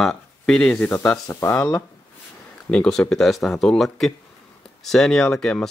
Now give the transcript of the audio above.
Mä pidin sitä tässä päällä, niin kuin se pitäisi tähän tullakin. Sen jälkeen mä